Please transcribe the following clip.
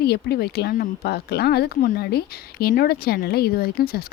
எப்படி வைக்கலாம்னு நம்ம பார்க்கலாம். அதுக்கு முன்னாடி என்னோடய சேனலை இது வரைக்கும் சப்ஸ்கிரைப்